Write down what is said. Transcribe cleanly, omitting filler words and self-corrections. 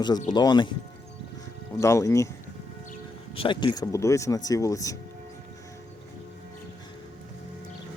Вже збудований вдалині. Ще кілька будується на цій вулиці.